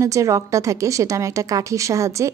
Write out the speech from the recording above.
যে রগটা থাকে সেটা আমি একটা কাঠির সাহায্যে।